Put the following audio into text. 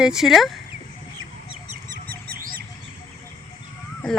হয়েছিল।